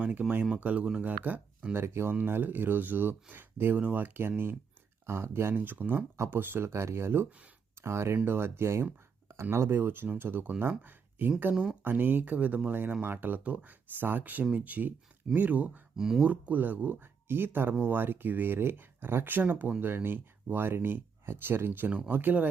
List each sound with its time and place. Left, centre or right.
0.1 s speech: right
1.7 s speech: right
2.2 s speech: right
5.0 s speech: right
13.1 s speech: right
13.4 s speech: right
14.0 s speech: right
16.0 s speech: centre
16.2 s speech: right